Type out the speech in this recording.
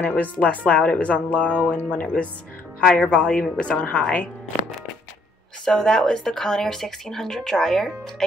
When it was less loud, it was on low, and when it was higher volume, it was on high. So that was the Conair 1600 dryer. I